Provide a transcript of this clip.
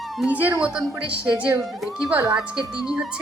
নিজের মতন করে সেজে উঠবে, কি বলো? আজকের দিনই হচ্ছে।